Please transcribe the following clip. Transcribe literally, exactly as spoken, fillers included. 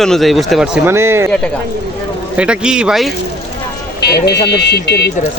অনুযায়ী বুঝতে পারছি। মানে এটা কি ভাই? এটা হচ্ছে আপনার সিল্কের ভিতরে।